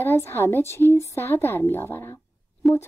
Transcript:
از همه چیز سر در می‌آورم.